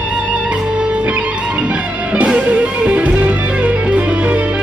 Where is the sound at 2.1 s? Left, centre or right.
Right.